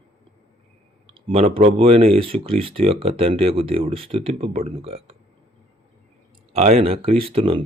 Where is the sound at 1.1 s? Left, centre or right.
Right.